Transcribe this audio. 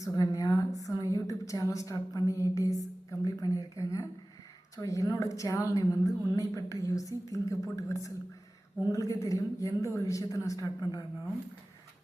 Sukanya. So நான் YouTube channel start பண்ணி 8 days complete பண்ணியிருக்கேங்க. So என்னோடய சேனல் நேம் வந்து உன்னை பற்றி யோசி, think about your self. உங்களுக்கே தெரியும், எந்த ஒரு விஷயத்தை நான் ஸ்டார்ட் பண்ணுறேன்னாலும்.